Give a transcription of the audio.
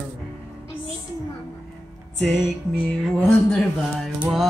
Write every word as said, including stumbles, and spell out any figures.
I'm waiting, Mama. Take me wonder by